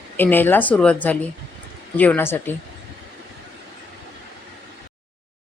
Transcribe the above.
येण्याला सुरुवात झाली जेवणासाठी.